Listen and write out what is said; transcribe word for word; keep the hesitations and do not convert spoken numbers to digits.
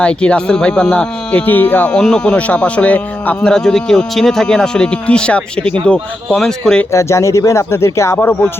এটি Russell viper না, এটি আহ, অন্য কোনো সাপ। আসলে আপনারা যদি কেউ চিনে থাকেন আসলে এটি কী সাপ, সেটি কিন্তু কমেন্টস করে আহ, জানিয়ে দিবেন। আপনাদেরকে আবারও বলছি।